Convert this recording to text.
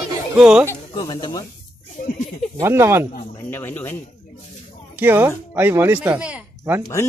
को हो? को भन् त म? भन्न भन्। भन्न भन्नु भन्। के हो? अहिले भनिस् त। भन्। भन्।